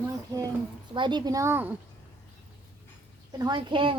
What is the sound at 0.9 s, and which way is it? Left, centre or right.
Speech, centre.